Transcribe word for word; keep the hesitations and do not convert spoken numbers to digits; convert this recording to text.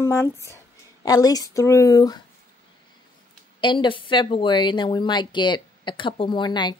Months, at least through end of February, and then we might get a couple more nights.